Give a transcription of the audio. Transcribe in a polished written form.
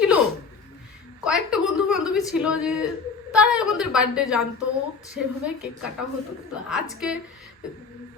ছিল কয়েকটা বন্ধু বান্ধবী ছিল যে তারাই আমাদের বার্থডে জানতো, সেভাবে কেক কাটা হতো। তো আজকে।